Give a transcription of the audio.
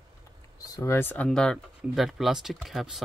So guys, under that plastic have